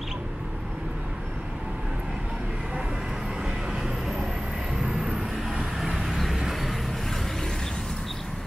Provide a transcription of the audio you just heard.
(no speech)